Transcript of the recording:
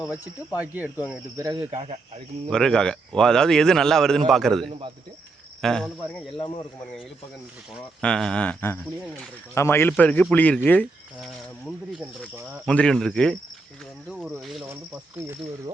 வச்சுட்டு பாக்கி எடுத்துவாங்க. இது பிறகுக்காக. அதுக்கு முன்ன விறகுக்காக. ஓ, அதாவது எது நல்லா வருதுன்னு பார்க்கறது. பார்த்துட்டு இது வந்து பாருங்க, எல்லாமே இருக்கும் பாருங்க. இழுப்பக்கன்று இருக்கும், ஆ ஆ ஆ புளியங்கன்று இருக்கும். ஆமாம், இழுப்பை இருக்குது, புளி இருக்குது, முந்திரி கன்று இருக்கும். முந்திரி ஒன்று இருக்குது. இது வந்து ஒரு இதில் வந்து ஃபஸ்ட்டு எது வருதோ.